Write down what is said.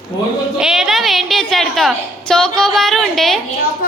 ഏതാ വേണ്ടി വെച്ചെടുത്തോ. ചോക്കോബാറും ഉണ്ട്.